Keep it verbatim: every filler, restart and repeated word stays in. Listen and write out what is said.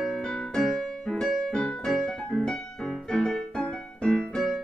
(no speech)